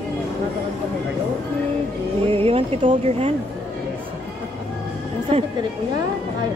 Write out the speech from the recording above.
Matakan kami. Okay, good. You want me to hold your hand? Ang sakit diri, kuya. Pangayo.